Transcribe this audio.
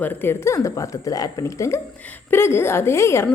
வறுத்து எடுத்து அந்த பாத்திரத்தில் ஆட் பண்ணிக்கிட்டேங்க. பிறகு அதே 200